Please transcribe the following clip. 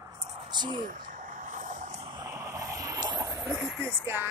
Gee. Look at this, guys.